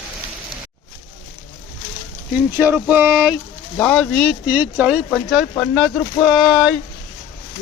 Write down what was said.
300 रुपये, 10, 20, 30, 40, 45, 50 रुपये.